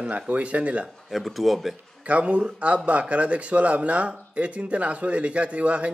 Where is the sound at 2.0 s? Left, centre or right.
Right.